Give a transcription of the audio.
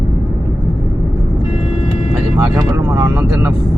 అది మాకనపల్లి మనం అన్నం తిన్న.